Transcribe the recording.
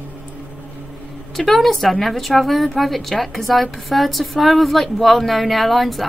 To be honest, I'd never travel in a private jet because I prefer to fly with like well-known airlines that